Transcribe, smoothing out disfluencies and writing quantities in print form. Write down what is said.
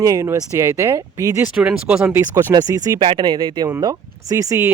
University అయితే PG students కోసం తీసుకొచ్చిన సీసీ ప్యాటర్న్ ఏదైతే ఉందో, సీసీ.